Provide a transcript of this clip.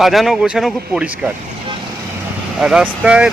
সাজানো গোছানো খুব পরিষ্কার। আর রাস্তায়।